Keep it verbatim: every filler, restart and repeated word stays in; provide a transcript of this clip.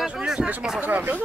Estados Unidos, eso me ha pasado a mí.